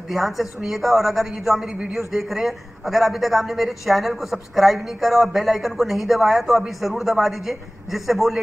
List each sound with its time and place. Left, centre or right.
0.1 s a man's voice: centre
1.7 s speech: centre
2.0 s a man's voice: centre